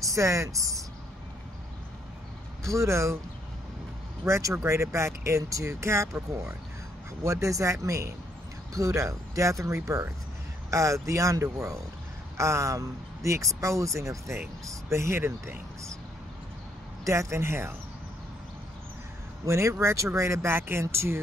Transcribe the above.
Since Pluto retrograded back into Capricorn. What does that mean? Pluto, death and rebirth, the underworld, the exposing of things, the hidden things, death and hell. When it retrograded back into